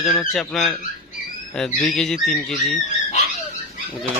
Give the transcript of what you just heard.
ওজন হচ্ছে আপনার 2 কেজি 3 কেজি ওজনের।